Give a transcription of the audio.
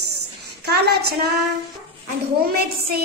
Kala chana and homemade.